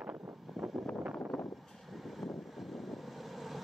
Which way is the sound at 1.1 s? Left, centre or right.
Centre.